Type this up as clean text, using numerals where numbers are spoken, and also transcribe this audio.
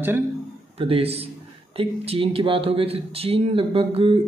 प्रदेश। ठीक, चीन की बात हो गई तो चीन लगभग